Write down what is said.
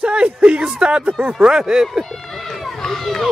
Tell you, you can start to run it.